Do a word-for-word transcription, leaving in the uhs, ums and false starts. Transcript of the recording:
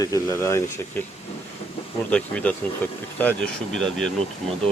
Şekilde de aynı şekil. Buradaki vidasını söktük. Sadece şu biraz yerine oturmadı.